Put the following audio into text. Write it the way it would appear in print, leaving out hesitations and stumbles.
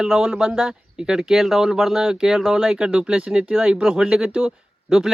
ರಾಹುಲ್ ಬಂದ. ಈ ಕಡೆ KL Rahul ಬರ್ನ, KL Rahul ಈ ಕಡೆ ಡುಪ್ಲೆಸಿ ನಿಂತಿದ. ಇಬ್ರು ಹೊಡ್ಲಿಕತ್ತು.